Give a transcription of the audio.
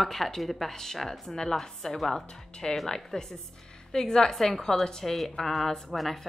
Arket do the best shirts and they last so well too. Like, this is the exact same quality as when I